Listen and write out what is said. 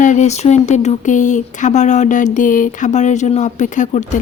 রেস্টুরেন্টে ঢুকেই খাবার অর্ডার দিয়ে খাবারের জন্য অপেক্ষা করতে।